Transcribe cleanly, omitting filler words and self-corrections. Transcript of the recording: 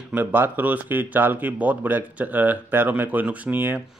मैं बात करूँ इसकी चाल की, बहुत बढ़िया, पैरों में कोई नुक्स नहीं है।